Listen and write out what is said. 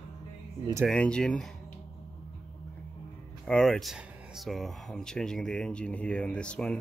Liter engine. All right, so I'm changing the engine here on this one.